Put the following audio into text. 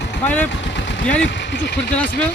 বাইরে বিহারি প্রচুর খরিদ্দার আসবে।